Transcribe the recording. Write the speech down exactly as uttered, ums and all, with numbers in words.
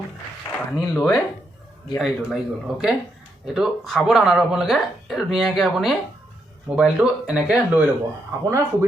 টানি লৈ এইটো লাগি গ'ল। অ'কে, এইটো সাৱধান আৰু আপোনালোকে এইটো ধুনীয়াকৈ আপুনি মোবাইলটো এনেকৈ লৈ ল'ব আপোনাৰ সুবিধা।